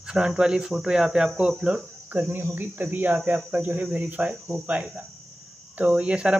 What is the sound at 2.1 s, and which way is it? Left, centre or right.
Speech, right.